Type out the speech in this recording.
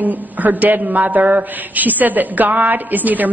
Her dead mother. She said that God is neither